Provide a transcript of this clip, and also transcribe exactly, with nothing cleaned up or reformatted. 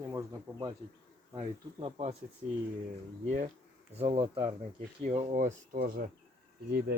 Можна побачити, навіть тут на пасіці є золотарник, який ось теж підійде.